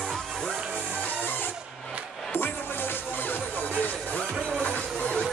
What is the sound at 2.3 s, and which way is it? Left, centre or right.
Music, left.